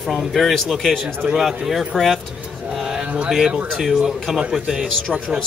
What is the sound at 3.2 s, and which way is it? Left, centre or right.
A man's voice, centre.